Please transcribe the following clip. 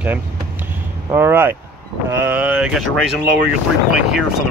Okay. All right. I got your raise and lower your 3-point here from the